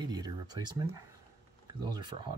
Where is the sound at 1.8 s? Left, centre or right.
Centre.